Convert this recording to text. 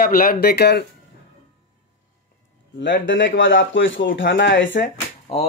आप लाइट देने के बाद आपको इसको उठाना है ऐसे, और।